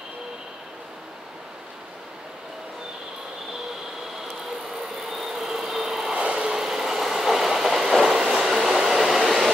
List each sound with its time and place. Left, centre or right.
5.1 s vehicle: centre
6.1 s vehicle: right
6.5 s vehicle: centre
8.0 s train: centre